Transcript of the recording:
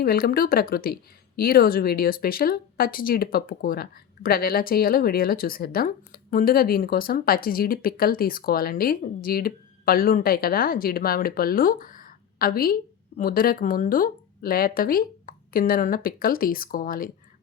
Welcome to Prakruthi. ఈరోజు video special పచ్చి జీడిపప్పు కూర. ఇప్పుడు అది ఎలా చేయాలో వీడియోలో చూసేద్దాం. ముందుగా దీనికోసం పచ్చి జీడి పిక్కలు తీసుకోవాలండి. జీడి పళ్ళు ఉంటాయి కదా, జీడి మామిడి పళ్ళు, అవి ముదరకు ముందు లేతవి కిందనున్న పిక్కలు తీసుకోవాలి.